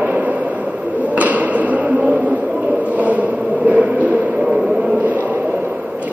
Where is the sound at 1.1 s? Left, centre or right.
Right.